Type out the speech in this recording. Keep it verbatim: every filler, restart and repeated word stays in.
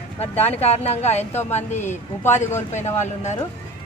మరి దాని కారణంగా ఎంతోమంది ఉపాధి కోల్పోయిన వాళ్ళు ఉన్నారు.